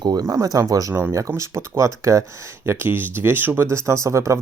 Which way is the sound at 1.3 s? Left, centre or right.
Right.